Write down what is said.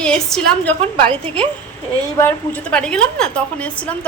এসছিলাম যখন বাড়ি থেকে, এইবার পুজোতে বাড়ি গেলাম না, তখন এসছিলাম।